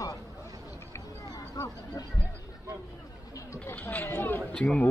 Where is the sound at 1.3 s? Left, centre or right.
Left.